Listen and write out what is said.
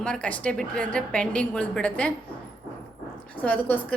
Homework ಅಷ್ಟೇ ಬಿಟ್ವಿ ಅಂದರೆ ಪೆಂಡಿಂಗ್ ಉಳಿದ್ಬಿಡುತ್ತೆ. ಸೊ ಅದಕ್ಕೋಸ್ಕರ.